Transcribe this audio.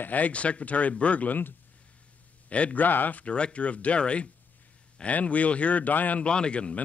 Ag Secretary Berglund, Ed Graff, Director of Dairy, and we'll hear Diane Blonigan,